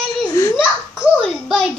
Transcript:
Is not cool, by